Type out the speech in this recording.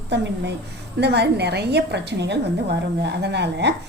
சுத்தமின்மை, இந்த மாதிரி நிறைய பிரச்சனைகள் வந்து வருங்க. அதனால்.